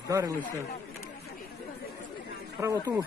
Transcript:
Вдарилися. Справа в тому,